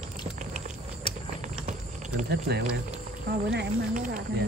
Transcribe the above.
Mình thích này không em? Thôi bữa nay em ăn cái rồi.